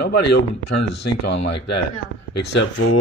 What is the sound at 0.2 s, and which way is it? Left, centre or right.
A woman's voice, left.